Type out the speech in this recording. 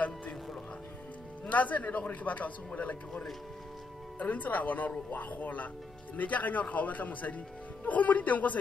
Teng golo ga nna se ne e le gore ke Batla se go bolela ke gore re ntse ra bona gore wa gola, ne ke akanya gore ga o Batla mosadi, dikgomo di teng go sa.